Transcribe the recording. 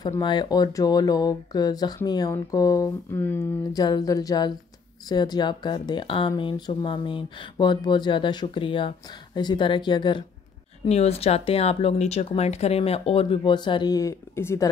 फरमाए और जो लोग ज़ख्मी हैं उनको जल्द अज़ जल्द सेहतयाब कर दे। आमीन सुम्मा आमीन। बहुत बहुत ज़्यादा शुक्रिया। इसी तरह की अगर न्यूज़ चाहते हैं आप लोग नीचे कमेंट करें, मैं और भी बहुत सारी इसी तरह।